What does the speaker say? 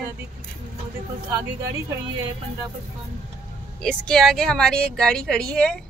वो देखो आगे गाड़ी खड़ी है 1555। इसके आगे हमारी एक गाड़ी खड़ी है।